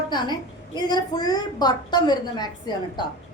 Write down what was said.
ആണ്. ഇതിങ്ങനെ full button വരുന്ന മാക്സിയാണ് കേട്ടോ.